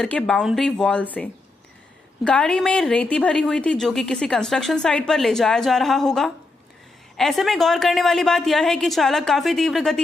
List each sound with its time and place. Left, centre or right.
0.0 s a woman's voice: centre
2.2 s a woman's voice: centre